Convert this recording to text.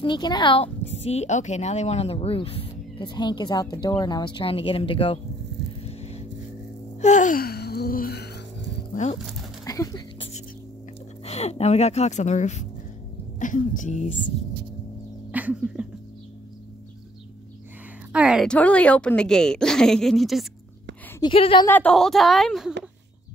Sneaking out. See, okay, now they want on the roof because Hank is out the door and I was trying to get him to go. Well, now we got cocks on the roof. Jeez. All right, I totally opened the gate. Like, and you could have done that the whole time.